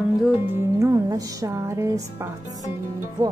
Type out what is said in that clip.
Di non lasciare spazi vuoti.